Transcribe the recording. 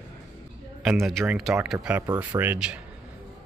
And the drink Dr. Pepper fridge.